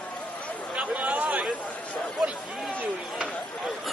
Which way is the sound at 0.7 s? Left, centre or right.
Right.